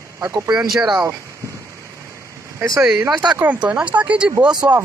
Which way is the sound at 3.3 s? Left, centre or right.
Centre.